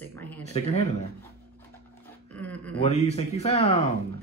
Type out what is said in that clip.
Stick my hand in Stick your hand in there. Mm-mm. What do you think you found?